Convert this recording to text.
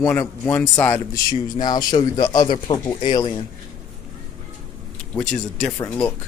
One side of the shoes. Now I'll show you the other purple alien, which is a different look.